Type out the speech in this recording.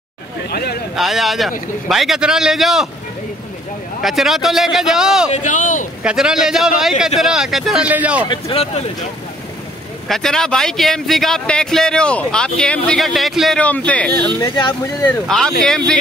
आजा आजा भाई, कचरा ले जाओ, कचरा तो लेके जाओ, कचरा ले जाओ भाई, कचरा कचरा ले जाओ, कचरा तो ले जाओ, कचरा भाई। केएमसी का आप टैक्स ले रहे हो, आप केएमसी का टैक्स ले रहे हो हमसे, आप मुझे दे रहे हो, आप केएमसी।